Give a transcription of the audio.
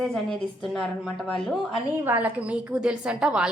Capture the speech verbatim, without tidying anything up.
అనేది ఇస్తున్నారనమాట వాళ్ళు అని వాళ్ళకి మీకు తెలుసు అంట, వాళ్ళ.